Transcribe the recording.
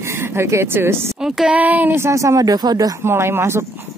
Oke, cus. Oke, ini saya sama Dava udah mulai masuk.